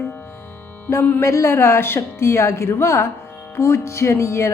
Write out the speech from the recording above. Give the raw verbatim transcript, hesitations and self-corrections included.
ನಮ್ಮೆಲ್ಲರ ಶಕ್ತಿಯಾಗಿರುವ ಪೂಜ್ಯನೀಯ.